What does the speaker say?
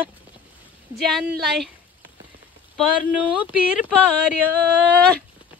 ज्यानलाई पर्नु पिर पर्यो।